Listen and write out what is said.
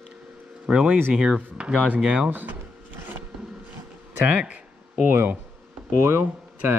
Real easy here, guys and gals. Tack, oil, oil, tack.